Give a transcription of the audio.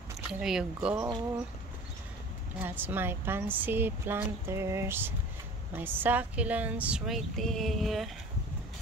Here you go. That's my pansy planters, my succulents right there.